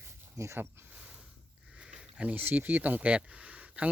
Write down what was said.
นี่ครับ อันนี้ CP ตอง 8 ทั้ง